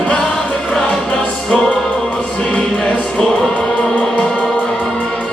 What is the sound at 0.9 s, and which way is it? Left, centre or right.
Music, left.